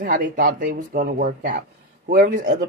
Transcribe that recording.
How they thought they was going to work out. Whoever this other